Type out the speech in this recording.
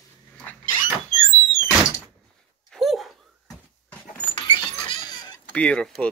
Whew. Beautiful.